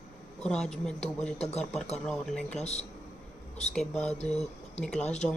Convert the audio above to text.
और आज मैं 2 बजे तक घर पर कर रहा हूँ ऑनलाइन क्लास। उसके बाद अपनी क्लास जाऊँ।